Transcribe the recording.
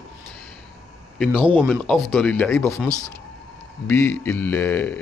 ان هو من أفضل اللعيبة في مصر.